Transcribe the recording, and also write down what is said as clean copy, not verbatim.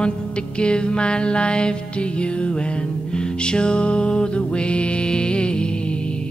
Want to give my life to you and show the way.